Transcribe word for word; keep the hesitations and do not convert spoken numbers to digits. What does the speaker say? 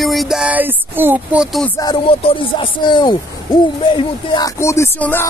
mil e dez, um ponto zero motorização, o mesmo tem ar-condicionado.